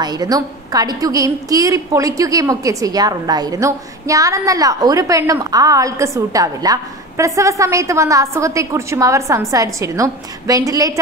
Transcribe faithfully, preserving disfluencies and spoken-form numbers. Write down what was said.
ആയിരുന്നു. കടിക്കുകയും കീറി പൊളിക്കുകയും ഒക്കെ ചെയ്യാറുണ്ടായിരുന്നു. ഞാനെന്നല്ല, ഒരു പെണ്ണും ആ ആൾക്ക് സൂട്ടാവില്ല. പ്രസവ സമയത്ത് വന്ന അസുഖത്തെക്കുറിച്ചും അവർ സംസാരിച്ചിരുന്നു. വെന്റിലേറ്റർ.